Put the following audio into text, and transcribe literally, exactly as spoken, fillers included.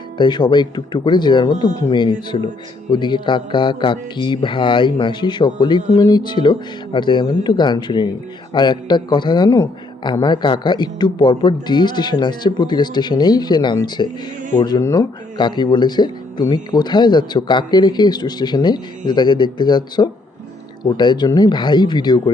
তাই সবাই একটু একটু করে যে যার মতো ঘুমিয়ে নিচ্ছিলো। ওদিকে কাকা, কাকি, ভাই, মাসি সকলেই ঘুমিয়ে নিচ্ছিলো। আর তাই আমি একটু গান শুনে নিই। আর একটা কথা জানো, আমার কাকা একটু পরপর যে স্টেশন আসছে প্রতিটা স্টেশনেই সে নামছে। ওর জন্য কাকি বলেছে, তুমি কোথায় যাচ্ছ, কাকে রেখে এসছো স্টেশনে যে তাকে দেখতে যাচ্ছ? ওটার জন্যই ভাই ভিডিও করে।